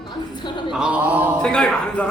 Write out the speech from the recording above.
많은 사람이. 아. 생각이 많은 사람.